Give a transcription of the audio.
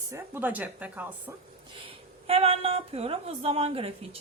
Bu da cepte kalsın. Hemen ne yapıyorum? Hız zaman grafiği.